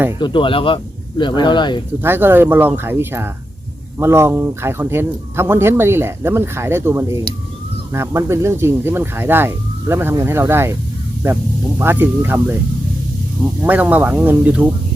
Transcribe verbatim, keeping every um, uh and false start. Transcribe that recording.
ตัวตัวๆแล้วก็เหลือไม่เท่าไหร่ สุดท้ายก็เลยมาลองขายวิชา มาลองขายคอนเทนต์ทำคอนเทนต์มานี่แหละ แล้วมันขายได้ตัวมันเองนะครับมันเป็นเรื่องจริงที่มันขายได้ แล้วมันทำเงินให้เราได้ แบบผม passive income เลย ไม่ไม่ต้องมาหวังเงิน YouTube.